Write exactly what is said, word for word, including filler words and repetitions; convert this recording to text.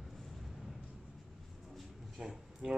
Okay.